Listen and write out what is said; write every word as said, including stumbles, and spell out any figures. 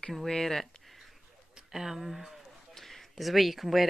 Can wear it. Um, there's a way you can wear